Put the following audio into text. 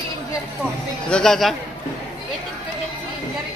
Sa.